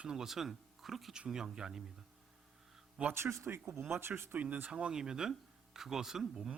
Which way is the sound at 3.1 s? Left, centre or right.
Right.